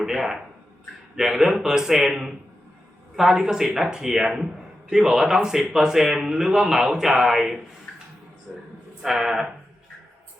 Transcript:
เนี่ยอย่างเรื่องเปอร์เซ็นต์ ค่าลิขสิทธิ์นักเขียนที่บอกว่าต้อง10%หรือว่าเหมาจ่าย